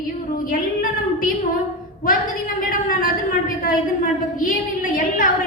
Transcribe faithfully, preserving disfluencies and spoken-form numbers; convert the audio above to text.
ಇವರು ಎಲ್ಲ ನಮ್ಮ ಟೀಮು. ಒಂದು ದಿನ ಮೇಡಮ್ ನಾನು ಅದನ್ನ ಮಾಡ್ಬೇಕಾ, ಇದನ್ನ ಮಾಡ್ಬೇಕಾ, ಏನಿಲ್ಲ, ಎಲ್ಲ ಅವರೇ.